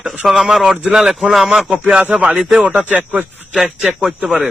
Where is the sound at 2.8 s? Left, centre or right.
Right.